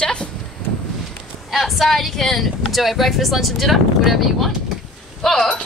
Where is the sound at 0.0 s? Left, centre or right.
Left.